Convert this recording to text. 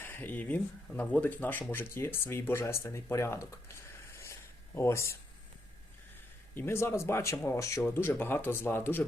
І Він наводить в нашому житті свій божественний порядок. Ось. І ми зараз бачимо, що дуже багато зла, дуже